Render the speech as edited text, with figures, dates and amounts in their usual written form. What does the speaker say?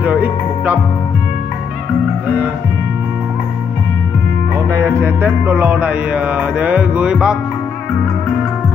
RX 100. Hôm nay em sẽ test đôi loa này để gửi bác.